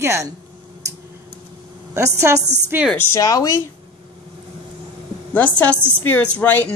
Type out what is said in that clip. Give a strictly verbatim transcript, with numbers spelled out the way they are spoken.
Again. Let's test the spirits, shall we? Let's test the spirits right now.